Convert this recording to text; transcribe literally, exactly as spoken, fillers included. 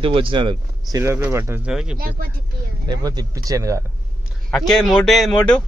వచ్చినందుకు, silver play button వచ్చినందుకు, లేకపోతే ఇప్పించాను కాదు. అక్కే మోటు ఏది మోటు?